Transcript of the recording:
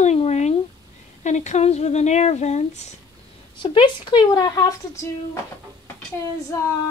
Ring, and it comes with an air vent. So basically what I have to do is